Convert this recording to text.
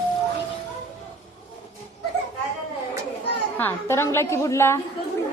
हा, तरंगला की बुडला?